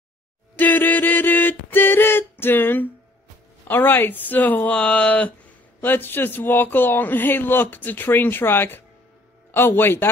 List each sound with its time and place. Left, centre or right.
0.6 s a sound: left
3.6 s speech: left
5.8 s a man's voice: left